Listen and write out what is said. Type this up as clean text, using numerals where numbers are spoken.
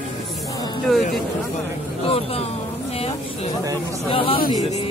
Döydü. Doğrudan, nə yaxşı. Yalan deyir.